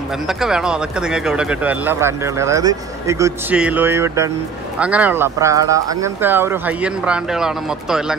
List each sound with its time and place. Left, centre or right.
0.3 s speech: centre